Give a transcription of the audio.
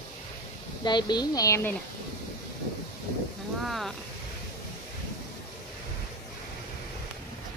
Đây bí nhà em đây nè. Đó.